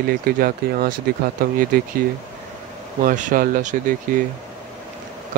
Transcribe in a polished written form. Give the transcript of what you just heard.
लेके जाके यहाँ से दिखाता हूँ। ये देखिए माशाअल्लाह से देखिए।